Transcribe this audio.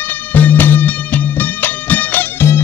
(no speech)